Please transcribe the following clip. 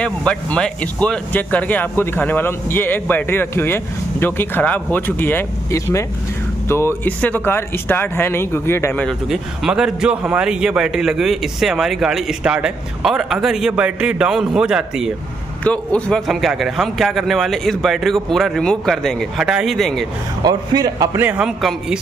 But मैं इसको check करके आपको दिखाने वाला हूँ। ये एक बैटरी रखी हुई है जो कि ख़राब हो चुकी है इसमें, तो इससे तो कार स्टार्ट है नहीं क्योंकि ये डैमेज हो चुकी है, मगर जो हमारी ये बैटरी लगी हुई है इससे हमारी गाड़ी स्टार्ट है। और अगर ये बैटरी डाउन हो जाती है तो उस वक्त हम क्या करें, हम क्या करने वाले, इस बैटरी को पूरा रिमूव कर देंगे, हटा ही देंगे और फिर अपने हम कम इस।